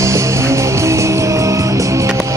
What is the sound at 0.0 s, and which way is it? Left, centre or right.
Music, right.